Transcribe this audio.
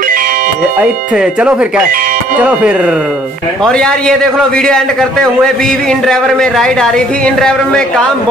ये चलो फिर क्या, चलो फिर। और यार ये देख लो, वीडियो एंड करते हुए भी इन ड्राइवर में राइड आ रही थी। इन ड्राइवर में काम।